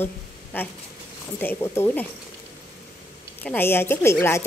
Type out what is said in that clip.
Đây, tổng thể của túi này. Cái này chất liệu là.